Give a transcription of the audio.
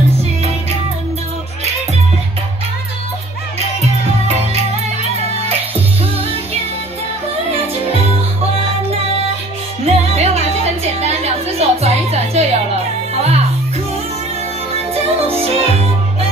没有啦，就很简单，两只手转一转就有了，好不好？